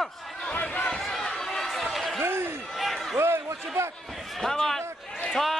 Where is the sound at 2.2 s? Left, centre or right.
Right.